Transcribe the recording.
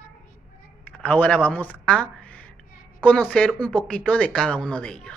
Ahora vamos a conocer un poquito de cada uno de ellos.